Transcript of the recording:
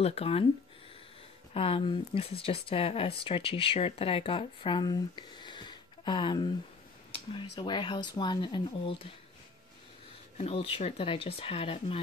Look on. This is just a stretchy shirt that I got from there's a Warehouse One, an old shirt that I just had at my